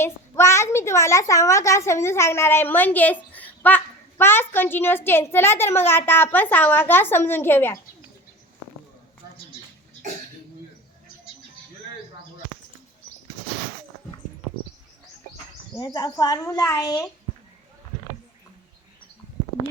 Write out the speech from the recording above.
व आज मी तुम्हाला सहावा काळ समजून सांगणार आहे, म्हणजेच past continuous tense. चला तर मग आता आपण सहावा काळ समजून घेऊया. याचा फॉर्म्युला आहे.